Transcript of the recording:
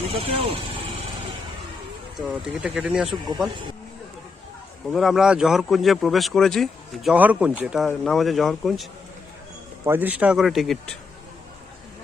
তো টিকিটটা কেটে নিয়ে আসুক গোপাল। বন্ধুরা, আমরা জহরকুঞ্জে প্রবেশ করেছি। জহরকুঞ্জ, এটা নাম হচ্ছে জহরকুঞ্জ। 35 টাকা করে টিকিট।